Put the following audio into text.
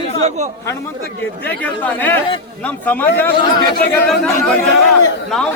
ಹನುಮಂತ ಗೆದ್ದೇ ಗೆಲ್ತಾನೆ. ನಮ್ ಸಮಾಜ ಗೆದ್ದೇ ಗೆಲ್ತಾನೆ. ನಮ್ ಬಂಜಾರ ನಾವು.